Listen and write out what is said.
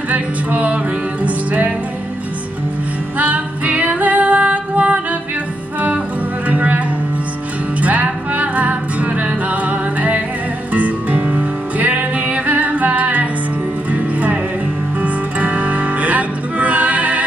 Victorian stairs. I'm feeling like one of your photographs, trapped while I'm putting on airs, getting even by asking who cares. At the